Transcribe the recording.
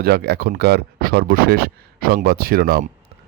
যাক এখনকার সর্বশেষ সংবাদ শিরোনাম।